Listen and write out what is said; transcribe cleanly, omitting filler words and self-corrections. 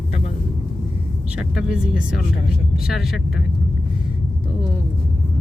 7টা বেজে গেছে অলরেডি, 7:30 এখন। তো।